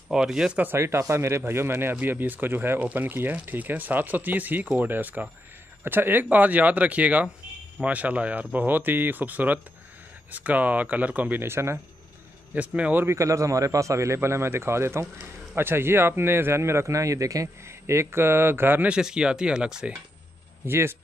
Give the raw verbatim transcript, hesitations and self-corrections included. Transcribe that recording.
और ये इसका सही टापा है मेरे भाइयों, मैंने अभी अभी इसको जो है ओपन किया है, ठीक है। सात सौ तीस ही कोड है इसका। अच्छा, एक बात याद रखिएगा, माशाल्लाह यार बहुत ही खूबसूरत इसका कलर कॉम्बिनेशन है। इसमें और भी कलर्स हमारे पास अवेलेबल हैं, मैं दिखा देता हूँ। अच्छा, ये आपने जहन में रखना है, ये देखें एक गार्निश इसकी आती है अलग से, ये।